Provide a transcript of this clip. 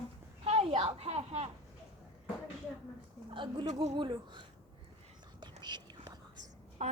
He ya he he. Ben bir şey yapmak istemiyorum. Gulu gulu. Zaten bir şey yapamaz.